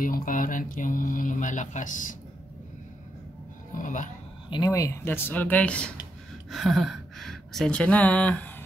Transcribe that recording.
Yung current yung lumalakas. Tama ba? Anyway, that's all guys. Pasensya na.